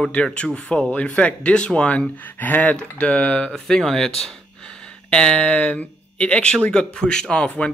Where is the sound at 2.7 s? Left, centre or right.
Left.